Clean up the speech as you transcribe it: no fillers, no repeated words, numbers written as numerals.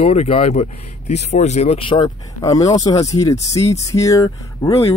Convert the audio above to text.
Toyota guy, but these Fords, they look sharp. It also has heated seats here. Really,